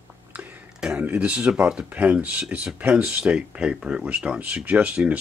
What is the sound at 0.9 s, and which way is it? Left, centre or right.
Speech, right.